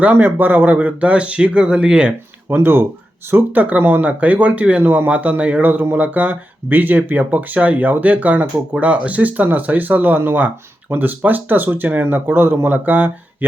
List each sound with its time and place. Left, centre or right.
0.0 s speech: right
2.5 s speech: right